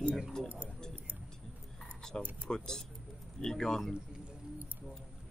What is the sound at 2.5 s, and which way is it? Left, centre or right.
Speech, centre.